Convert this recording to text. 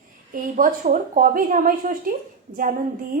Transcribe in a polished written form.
এই বছর কবে জামাই ষষ্ঠী জানুন দিন।